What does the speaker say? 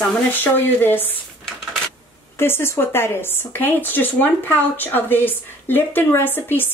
I'm going to show you this. This is what that is, okay? It's just one pouch of this Lipton Recipe.